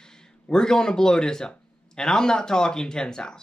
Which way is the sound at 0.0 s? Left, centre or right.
Centre.